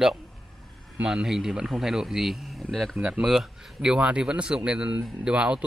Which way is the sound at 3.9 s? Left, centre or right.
Right.